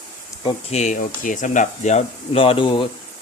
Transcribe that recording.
โอเค โอเคสำหรับเดี๋ยวรอดู